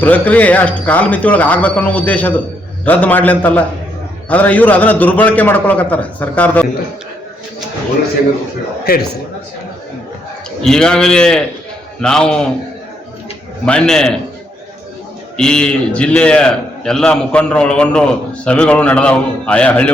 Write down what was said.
ಪ್ರಕ್ರಿಯೆ ಅಷ್ಟು ಕಾಲಮಿತಿ ಒಳಗೆ ಆಗ್ಬೇಕನ್ನೋ ಉದ್ದೇಶ ಅದು, ರದ್ದು ಮಾಡ್ಲಿ ಅಂತಲ್ಲ. ಆದ್ರೆ ಇವ್ರು ಅದನ್ನ ದುರ್ಬಳಕೆ ಮಾಡ್ಕೊಳಕತ್ತಾರ ಸರ್ಕಾರದ. ಹೇಳಿ ಸರ್. ಈಗಾಗಲೇ ನಾವು ಮೊನ್ನೆ ಈ ಜಿಲ್ಲೆಯ ಎಲ್ಲ ಮುಖಂಡರು ಒಳಗೊಂಡು ಸಭೆಗಳು ನಡೆದವು ಆಯಾ ಹಳ್ಳಿ.